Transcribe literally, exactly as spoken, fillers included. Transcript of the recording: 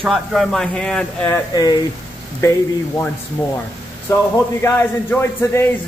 Try, try my hand at a baby once more. So hope you guys enjoyed today's